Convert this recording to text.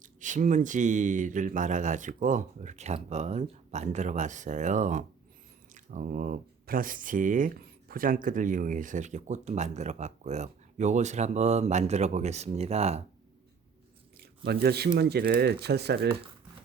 신문지를 말아 가지고 이렇게 한번 만들어 봤어요. 플라스틱 포장끈을 이용해서 이렇게 꽃도 만들어 봤고요. 요것을 한번 만들어 보겠습니다. 먼저 신문지를 철사를